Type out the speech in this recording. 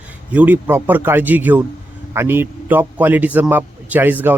एवढी प्रॉपर काळजी घेऊन आणि टॉप क्वालिटीचं माप चाळीसगाव.